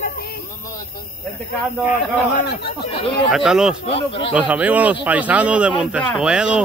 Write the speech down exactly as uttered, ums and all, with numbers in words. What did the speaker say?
Ahí están los, los amigos, los paisanos de Monte Escobedo.